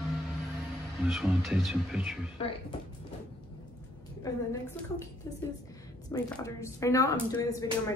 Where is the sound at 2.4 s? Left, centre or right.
Centre.